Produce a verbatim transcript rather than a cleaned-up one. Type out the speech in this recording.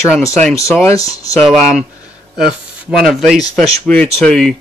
Around the same size, so um, if one of these fish were to